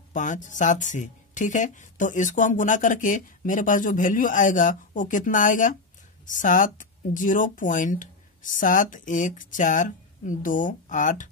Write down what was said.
5 7 से, ठीक है। तो इसको हम गुना करके मेरे पास जो वैल्यू आएगा वो कितना आएगा, 70.71428।